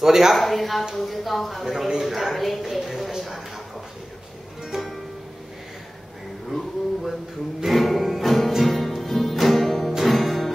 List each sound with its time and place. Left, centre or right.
0.0 s speech: centre
0.4 s speech: centre
2.8 s a sound: centre
4.7 s music: right
6.5 s a sound: centre
7.7 s music: centre
8.7 s music: centre